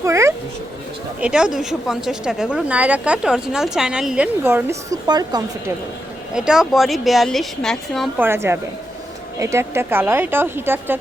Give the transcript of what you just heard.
করে এটাও 250 টাকা। এগুলো নায়রা কাট, original China linen, গরমে সুপার কমফোর্টেবল। এটাও বডি 42 ম্যাক্সিমাম পরা যাবে। এটা একটা কালার, এটাও হিট একটা।